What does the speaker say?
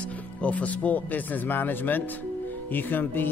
Or for sport business management. You can be